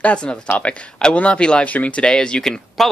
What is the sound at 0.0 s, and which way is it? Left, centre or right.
Speech, centre.